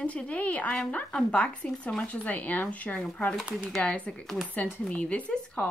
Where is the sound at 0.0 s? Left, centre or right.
Left.